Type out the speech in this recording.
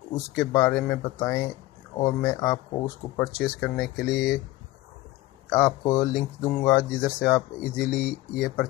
उसके बारे में बताएं और मैं आपको उसको परचेज़ करने के लिए आपको लिंक दूंगा जिधर से आप इजीली ये।